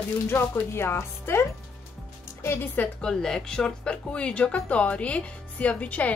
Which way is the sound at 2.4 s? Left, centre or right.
Left.